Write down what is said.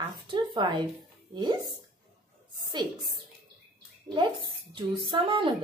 After 5 is 6. Let's do some another.